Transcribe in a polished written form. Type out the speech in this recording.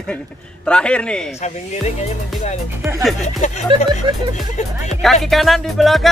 Terakhir nih. Samping kiri kayaknya menggila nih. Kaki kanan di belakang.